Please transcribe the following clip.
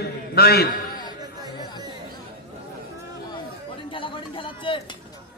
9।